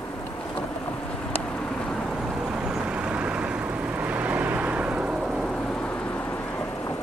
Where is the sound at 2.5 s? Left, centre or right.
Centre.